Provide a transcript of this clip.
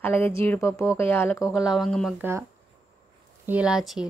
అలాగే జీడిపప్పు, ఒక యాలకు, ఒక లవంగ మొగ్గ, ఇలాచీ.